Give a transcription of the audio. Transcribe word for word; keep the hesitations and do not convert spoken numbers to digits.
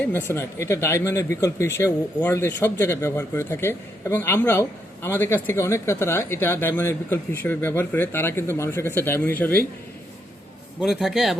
Masonite এটা ডায়মন্ডের বিকল্প হিসেবে ওয়ার্ল্ডের সব জায়গায় ব্যবহার করে থাকে এবং আমরাও আমাদের কাছ থেকে অনেক ক্রেতারা এটা ডায়মন্ডের বিকল্প হিসেবে ব্যবহার করে, তারা কিন্তু মানুষের কাছে ডায়মন্ড হিসেবেই বলে থাকে। এবং।